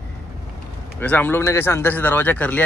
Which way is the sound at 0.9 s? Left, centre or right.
Centre.